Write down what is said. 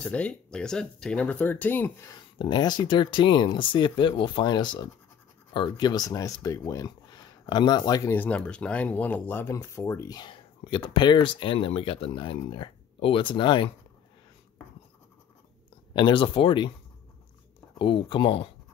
Today, like I said, ticket number 13, the nasty 13. Let's see if it will find us or give us a nice big win. I'm not liking these numbers. 9, 1, 11, 40. We get the pairs, and then we got the 9 in there. Oh, it's a 9. And there's a 40. Oh, come on.